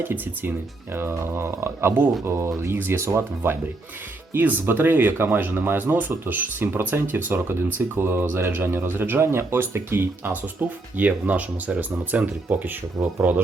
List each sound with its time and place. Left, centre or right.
0.0 s speech: right